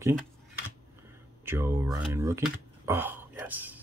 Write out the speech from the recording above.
Joe Ryan rookie. Oh, yes.